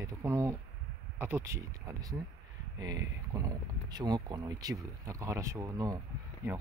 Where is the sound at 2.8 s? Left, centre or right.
Centre.